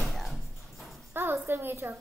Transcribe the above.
Oh, it's gonna be a truck.